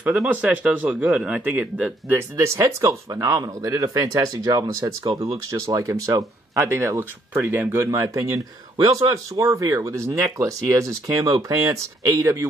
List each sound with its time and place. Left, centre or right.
0.3 s speech: centre
1.4 s speech: right
2.3 s speech: right